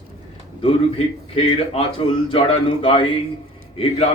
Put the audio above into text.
দুর্ভিক্ষের আঁচল জড়ানো গায়ে এ গ্রাম।